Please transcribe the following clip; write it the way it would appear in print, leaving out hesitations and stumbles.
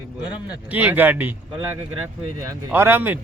કી ગાડી? કલાક એક રાખવી છે આંગળી. અરે અમિત.